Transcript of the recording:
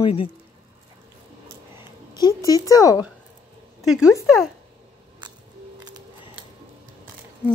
Quitito, ¿te gusta?